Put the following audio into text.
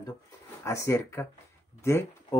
Acerca de